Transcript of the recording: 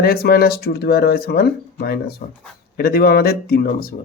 X minus two to the power y সমান -1। এটা দিব আমাদের 3 নম্বর সমীকরণ।